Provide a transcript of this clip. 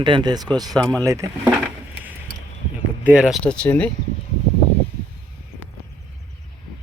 అంటే అంత వేసుకోవచ్చు సామాన్లు అయితే. కొద్దిగా రస్ట్ వచ్చింది.